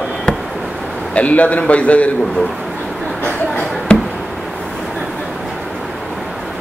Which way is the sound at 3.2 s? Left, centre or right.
Left.